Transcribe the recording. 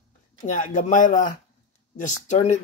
Nya gamay ra, just turn it.